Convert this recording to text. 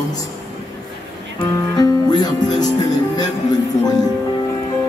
We have placed in a medley for you.